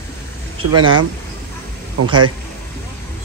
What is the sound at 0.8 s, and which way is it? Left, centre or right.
Speech, centre.